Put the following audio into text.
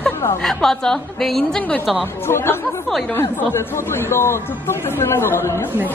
맞아. 내가 인증도 했잖아. 나 샀어 이러면서. 네, 저도 이거 두 통째 쓰는 거거든요. 네.